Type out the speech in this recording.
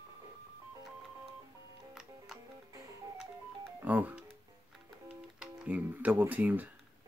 Oh, being double teamed.